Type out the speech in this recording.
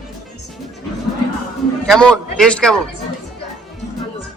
কেমন টেস্ট, কেমন?